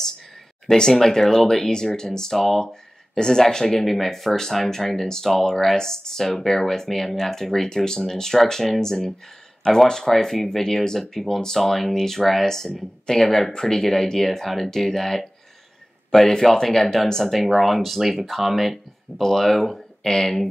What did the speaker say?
They seem like they're a little bit easier to install. This is actually going to be my first time trying to install a rest, so bear with me. I'm going to have to read through some of the instructions, and I've watched quite a few videos of people installing these rests and I think I've got a pretty good idea of how to do that. But if y'all think I've done something wrong, just leave a comment below and